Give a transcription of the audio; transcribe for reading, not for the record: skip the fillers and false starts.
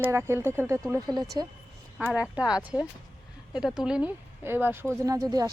ছেলেরা খেলতে খেলতে তুলে ফেলেছে, আর একটা আছে, এটা তুলিনি। এবার সজনা যদি আসে।